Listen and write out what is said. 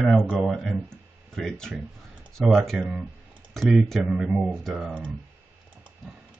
I'll go and create trim. So I can click and remove the